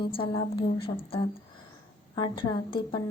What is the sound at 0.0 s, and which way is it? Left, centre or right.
Speech, left.